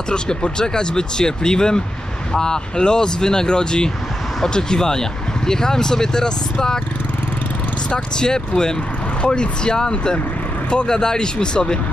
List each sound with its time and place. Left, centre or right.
0.1 s speech: left
8.2 s speech: left